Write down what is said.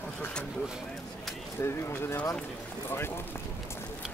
Vous avez vu mon général?